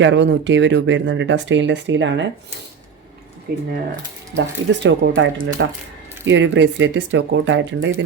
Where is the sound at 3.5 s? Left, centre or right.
Right.